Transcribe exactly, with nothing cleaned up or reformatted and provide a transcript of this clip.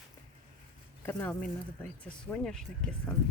Канал мій називається "Соняшники".